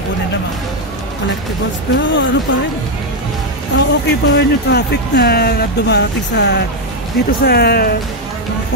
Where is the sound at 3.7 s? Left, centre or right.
Left.